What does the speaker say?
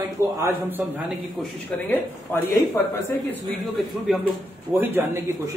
को आज हम समझाने की कोशिश करेंगे और यही पर्पस है कि इस वीडियो के थ्रू भी हम लोग वही जानने की कोशिश।